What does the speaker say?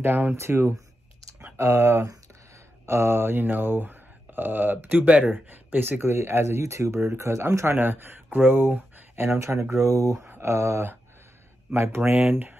Down to do better basically as a YouTuber, because I'm trying to grow and I'm trying to grow my brand.